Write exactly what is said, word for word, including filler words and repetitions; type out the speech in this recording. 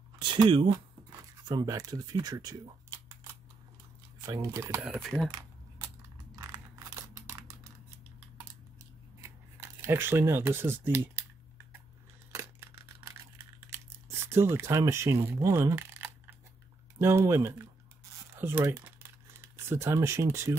two from Back to the Future two. If I can get it out of here. Actually, no, this is the still the Time Machine one. No, wait a minute. I was right. It's the Time Machine two.